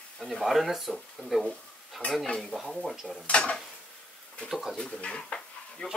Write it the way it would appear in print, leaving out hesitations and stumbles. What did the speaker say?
아니, 말은 했어. 근데 당연히 이거 하고 갈 줄 알았는데. 어떡하지 그러면? 이거.